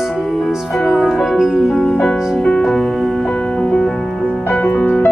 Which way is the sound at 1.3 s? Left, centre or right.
Centre.